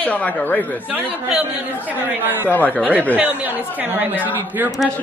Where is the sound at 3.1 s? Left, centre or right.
Right.